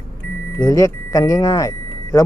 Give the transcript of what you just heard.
หรือเรียกกันง่ายๆ